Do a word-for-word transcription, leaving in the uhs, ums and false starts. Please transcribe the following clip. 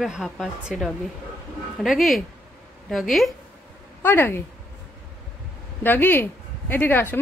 হাঁপাচ্ছে doggy. Doggy doggy, ও doggy, doggy এদিকে আসো।